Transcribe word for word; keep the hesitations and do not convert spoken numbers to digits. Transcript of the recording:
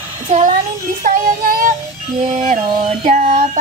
Jalanin bisa yo, Nya, ya. Ye roda.